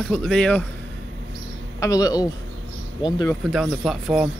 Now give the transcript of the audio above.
Up the video, have a little wander up and down the platform.